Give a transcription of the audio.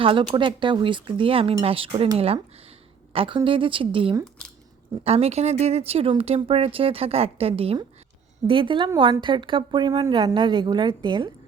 ভালো করে একটা হুইস্ক দিয়ে আমি ম্যাশ করে নিলাম। এখন দিয়ে দিচ্ছি ডিম। আমি এখানে দিয়ে দিচ্ছি রুম টেম্পারেচারে থাকা একটা ডিম। দিয়ে দিলাম 1/3 কাপ পরিমাণ রান্নার রেগুলার তেল।